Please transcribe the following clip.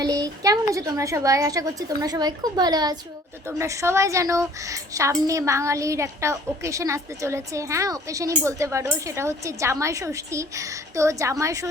কেমন আছো তোমরা সবাই? আশা করছি তোমরা সবাই খুব ভালো আছো। তো তোমরা সবাই জানো সামনে বাঙালির একটা ওকেশন আসতে চলেছে। হ্যাঁ, ওকেশনই বলতে পারো, সেটা হচ্ছে জামাই ষষ্ঠী। তো জামাই